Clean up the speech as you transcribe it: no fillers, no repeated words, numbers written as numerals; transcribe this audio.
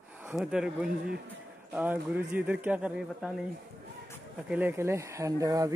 उधर गुरुजी उधर क्या कर रहे हैं पता नहीं, अकेले अकेले। एंड अभी।